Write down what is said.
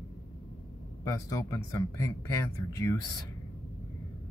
Bust open some Pink Panther juice.